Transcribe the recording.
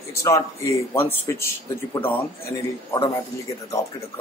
It's not a one switch that you put on and it'll automatically get adopted across.